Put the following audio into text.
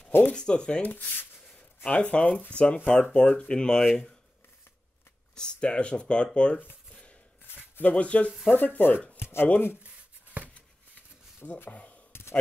Holds the thing. I found some cardboard in my stash of cardboard that was just perfect for it. I